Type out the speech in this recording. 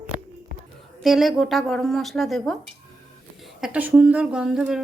তেলে গোটা গরম মশলা দেব। একটা সুন্দর গন্ধ বেরোনো।